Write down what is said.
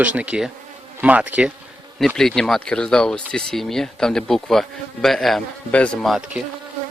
Сошники, матки, неплідні матки роздав ось ці сім'ї, там де буква БМ, без матки.